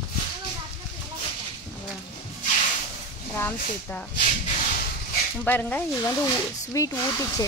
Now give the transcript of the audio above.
ராம் சீதா பாருங்க. இது வந்து ஸ்வீட் ஊட்டி.